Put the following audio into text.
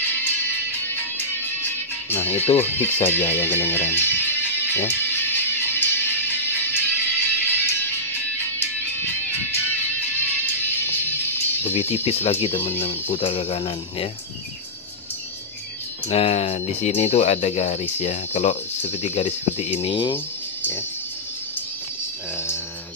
Nah, itu hik saja yang kedengeran ya. Lebih tipis lagi teman-teman, putar ke kanan ya. Nah, di sini tuh ada garis ya. Kalau seperti garis seperti ini ya,